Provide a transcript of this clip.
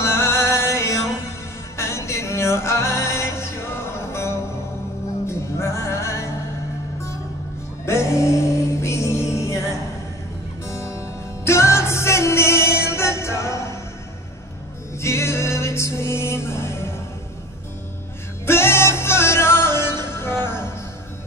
I own, and in your eyes you're holding mine. Baby, I'm dancing in the dark with you between my arms, barefoot on the grass.